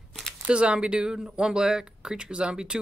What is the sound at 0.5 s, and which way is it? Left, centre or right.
Speech, right.